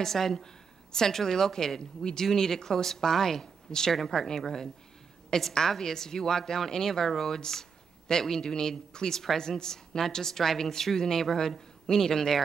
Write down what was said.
I said, centrally located. We do need it close by the Sheridan Park neighborhood. It's obvious if you walk down any of our roads that we do need police presence, not just driving through the neighborhood. We need them there.